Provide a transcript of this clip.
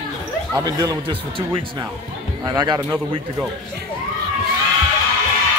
I've been dealing with this for 2 weeks now. All right, I got another week to go.